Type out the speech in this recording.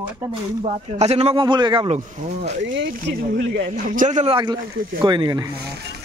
अच्छा, नमक वमक भूल गए क्या आप लोग? एक चीज भूल गए। चलो चलो आगे, कोई नहीं, कोई नहीं।